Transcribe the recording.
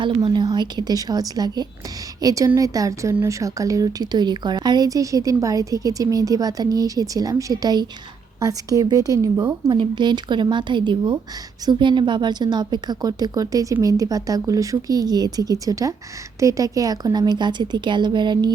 ভালো মনে হয়, খেতে সহজ লাগে, এজন্যই তার জন্য সকালে রুটি তৈরি করা। আর এই যে সেদিন বাড়ি থেকে যে মেহেদি পাতা নিয়ে এসেছিলাম সেটাই আজকে বেটে নিব, মানে ব্লেন্ড করে মাথায় দিব। সুফিয়ানের বাবার জন্য অপেক্ষা করতে করতে যে মেহেদি পাতাগুলো শুকিয়ে গিয়েছে কিছুটা, তো এটাকে এখন আমি গাছে থেকে অ্যালোভেরা নিয়ে।